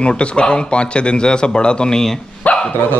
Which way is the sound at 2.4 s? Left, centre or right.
Left.